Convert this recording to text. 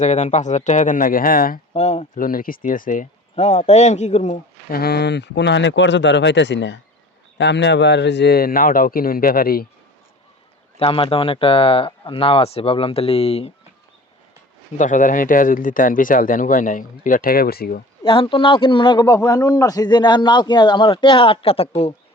জায়গায় তখন 5,000 টাকা দেন নাকি? হ্যাঁ। হ্যাঁ। লোনের কিস্তি আছে। হ্যাঁ, তাই আমি কি করবো? এখন কোনো হানে কর্জ ধারও পাইতাছি না। তা আপনি আবার যে নাওটাও কিনুন ব্যাপারী, তা আমার তেমন একটা নাও আছে, ভাবলাম তাহলে 10,000 হানি টাকা যদি দিতেন বিশাল দেন, উপায় নাই, বিরাট ঠেকাই পড়ছি গো। এখন তো নাও কিনবো না গো বাপু, এখন অন্য সিজন, এখন নাও কিনা আমার টেহা আটকা থাকবো।